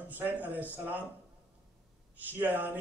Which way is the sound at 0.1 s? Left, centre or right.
Right.